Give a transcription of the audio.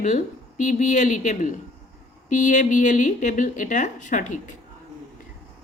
TBLE table, TABLE table, এটা সঠিক।